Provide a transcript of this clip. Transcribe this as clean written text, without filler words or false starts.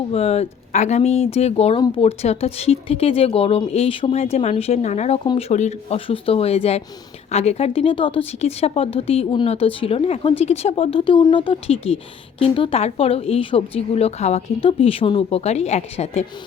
আগামী যে গরম পড়ছে, অর্থাৎ শীত থেকে যে গরম, এই সময় যে মানুষের নানা রকম শরীর অসুস্থ হয়ে যায়। আগেকার দিনে তো অত চিকিৎসা পদ্ধতি উন্নত ছিল না, এখন চিকিৎসা পদ্ধতি উন্নত ঠিকই, কিন্তু তারপরেও এই সবজিগুলো খাওয়া কিন্তু ভীষণ উপকারী একসাথে।